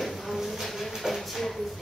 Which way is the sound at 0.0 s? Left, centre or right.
Centre.